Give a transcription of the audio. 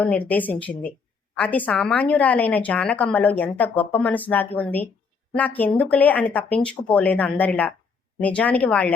నిర్దేశించింది. అతి సామాన్యురాలైన జానకమ్మలో ఎంత గొప్ప మనసు దాగి ఉంది. నాకెందుకులే అని తప్పించుకుపోలేదు అందరిలా. నిజానికి.